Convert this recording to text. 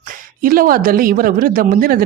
ಇಲ್ಲವಾದಲ್ಲಿ ಇವರ ವಿರುದ್ಧ ಮುಂದಿನ.